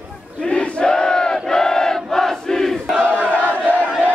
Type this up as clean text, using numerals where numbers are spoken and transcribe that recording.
Τις επεμβάσεις!